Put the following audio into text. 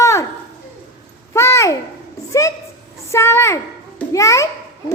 4, 5, 6, 7, 8.